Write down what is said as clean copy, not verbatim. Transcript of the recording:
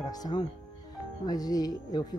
Coração, mas eu fico.